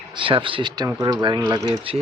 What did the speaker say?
Shaft system করে bearing লাগিয়েছি।